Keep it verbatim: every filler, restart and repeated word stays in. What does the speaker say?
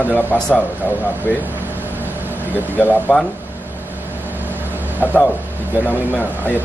Adalah pasal K U H P tiga tiga delapan atau tiga enam lima ayat.